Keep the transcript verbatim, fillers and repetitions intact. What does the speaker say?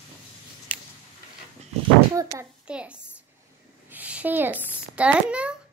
Look at this. She is done now.